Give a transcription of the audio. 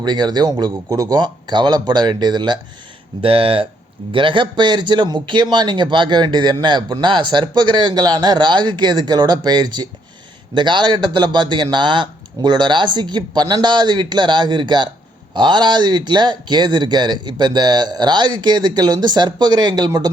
அப்படிங்கிறதையும் உங்களுக்கு கொடுக்கும். கவலைப்பட வேண்டியதில்லை. இந்த கிரக பயிற்சியில் முக்கியமாக நீங்கள் பார்க்க வேண்டியது என்ன அப்படின்னா, சர்ப்ப கிரகங்களான ராகு கேதுக்களோட பயிற்சி. இந்த காலகட்டத்தில் பார்த்தீங்கன்னா உங்களோட ராசிக்கு 12வது வீட்டில் ராகு இருக்கார், 6வது வீட்டில் கேது இருக்கார். இப்போ இந்த ராகு கேதுக்கள் வந்து சர்ப்ப கிரகங்கள் மட்டும்.